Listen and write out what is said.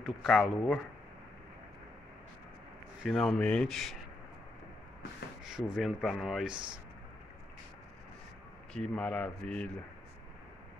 Muito calor. Finalmente chovendo para nós. Que maravilha.